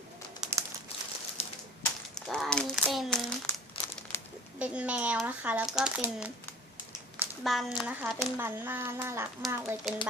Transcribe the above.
ก็อันนี้เป็นแมวนะคะ แล้วก็เป็น bun นะคะ เป็น bun น่ารักมากเลยเป็น